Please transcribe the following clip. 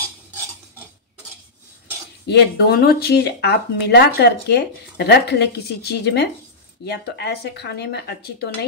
ये दोनों चीज़ आप मिला करके रख ले किसी चीज़ में, या तो ऐसे खाने में अच्छी तो नहीं।